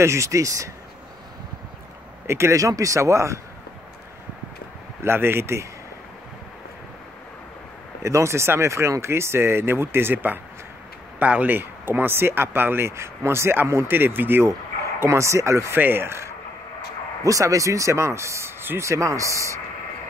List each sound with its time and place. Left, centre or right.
0.0 s speech: right
2.2 s speech: right
5.0 s speech: right
8.0 s speech: right
15.0 s speech: right
15.7 s speech: right
17.2 s speech: right
18.9 s speech: right